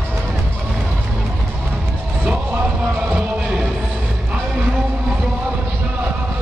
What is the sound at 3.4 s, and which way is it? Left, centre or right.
Music, centre.